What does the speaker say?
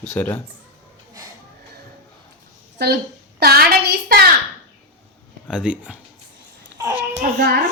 చూసారా? అసలు తాడ తీస్తా. అది.